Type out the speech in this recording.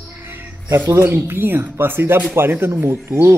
Tá toda limpinha, passei W40 no motor.